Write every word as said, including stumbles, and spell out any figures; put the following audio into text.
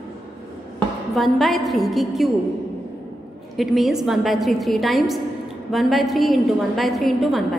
One by three की cube, it means one by three three times, one by three into one by three into one by.